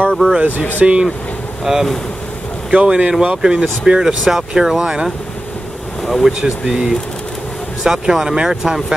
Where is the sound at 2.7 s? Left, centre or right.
Right.